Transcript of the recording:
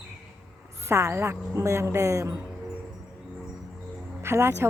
ศาลหลักเมืองเดิม พระราช